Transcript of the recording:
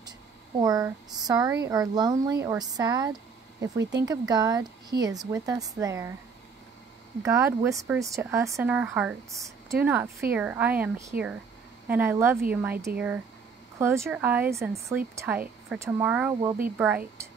Or sorry or lonely or sad, if we think of God, He is with us there. God whispers to us in our hearts, "Do not fear, I am here, and I love you, my dear. Close your eyes and sleep tight, for tomorrow will be bright.